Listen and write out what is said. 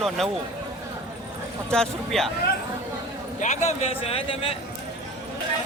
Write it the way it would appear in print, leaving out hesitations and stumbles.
નવું 50 રૂપિયા. ક્યાં ગામ વેસે તમે?